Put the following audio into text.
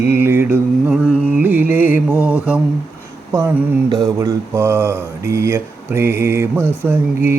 ചൊല്ലിടുന്നുള്ളിലെ മോഹം പണ്ടവൾ പാടിയ പ്രേമസംഗീതം.